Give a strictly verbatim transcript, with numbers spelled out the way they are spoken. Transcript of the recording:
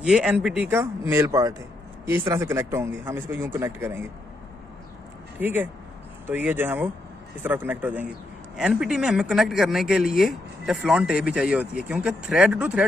ये N P T का male part है, ये इस तरह से कनेक्ट होंगे। हम इसको यूं कनेक्ट करेंगे, ठीक है। तो ये जो है वो इस तरह कनेक्ट हो जाएंगे। N P T में हमें कनेक्ट करने के लिए टेफ्लॉन टेप भी चाहिए होती है, क्योंकि thread to thread.